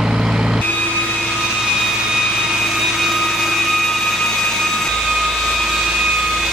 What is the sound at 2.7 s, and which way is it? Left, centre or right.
Vehicle, centre.